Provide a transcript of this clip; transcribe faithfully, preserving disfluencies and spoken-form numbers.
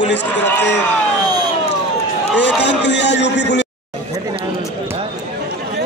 Police की तरफ से एक अंक लिया यूपी पुलिस।